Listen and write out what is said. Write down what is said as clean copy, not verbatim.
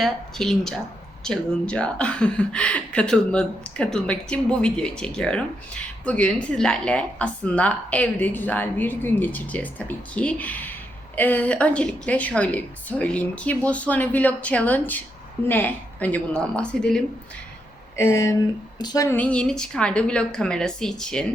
Challenge'a katılmak için bu videoyu çekiyorum. Bugün sizlerle aslında evde güzel bir gün geçireceğiz tabii ki. Öncelikle şöyle söyleyeyim ki bu Sony Vlog Challenge ne? Önce bundan bahsedelim. Sony'nin yeni çıkardığı vlog kamerası için.